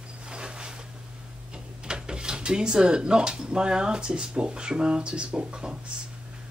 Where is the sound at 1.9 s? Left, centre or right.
Right.